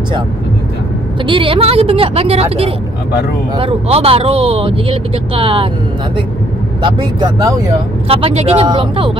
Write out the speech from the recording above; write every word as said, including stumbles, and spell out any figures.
Jam. Kediri. Emang ada bandara Kediri? Ada, ada. Ah, baru. Baru. Oh, baru. Jadi lebih dekat. Hmm, nanti tapi nggak tahu ya. Kapan jadinya Udah. Belum tahu kan?